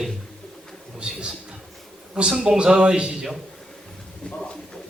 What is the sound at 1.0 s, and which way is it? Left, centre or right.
A man's voice, right.